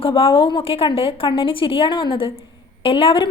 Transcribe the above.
മുഖഭാവവുമൊക്കെ കണ്ട് കണ്ണന് ചിരിയാണ് വന്നത്. എല്ലാവരും.